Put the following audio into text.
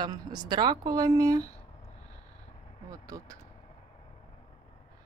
С дракулами. Вот тут.